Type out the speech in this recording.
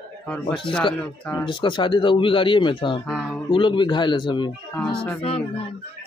और बच्चा लोग था। जिसका शादी था वो भी गाड़ी में था? हाँ। वो लोग भी घायल है सभी? हाँ, सभी।